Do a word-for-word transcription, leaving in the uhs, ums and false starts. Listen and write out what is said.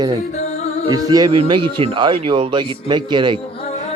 Gerek. İsteyebilmek için aynı yolda gitmek gerek.